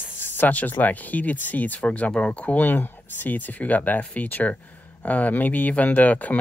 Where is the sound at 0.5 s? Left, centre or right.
Left.